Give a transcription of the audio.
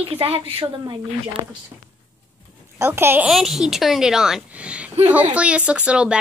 Because I have to show them my Ninjago. Okay, and he turned it on. Hopefully this looks a little better.